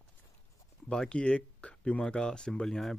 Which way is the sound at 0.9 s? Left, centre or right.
Left.